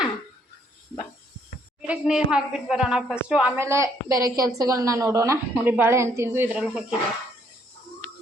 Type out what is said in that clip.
ಬಾ, ಗಿಡಕ್ಕೆ ನೀರು ಹಾಕ್ಬಿಟ್ಟು ಬರೋಣ ಫಸ್ಟು, ಆಮೇಲೆ ಬೇರೆ ಕೆಲಸಗಳನ್ನ ನೋಡೋಣ. ನೋಡಿ, ಬಾಳೆಹಣ್ಣು ತಿಂದು ಇದರಲ್ಲಿ ಹಾಕಿದ್ದಾರೆ.